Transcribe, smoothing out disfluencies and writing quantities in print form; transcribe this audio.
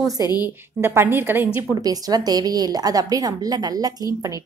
சரி, இந்த பன்னீருக்கெல்லாம் இஞ்சி பூண்டு பேஸ்ட்டெல்லாம் தேவையே இல்லை. அது அப்படியே நம்மள நல்லா க்ளீன் பண்ணிட்டு.